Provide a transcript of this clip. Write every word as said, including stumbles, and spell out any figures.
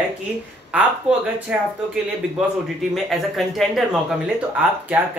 कि आपको अगर छह हफ्तों के लिए big boss O T T में as a contender मौका मिले तो आप क्या।